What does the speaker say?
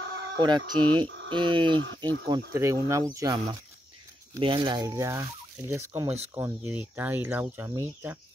Por aquí encontré una auyama. Véanla, ella es como escondidita ahí la auyamita.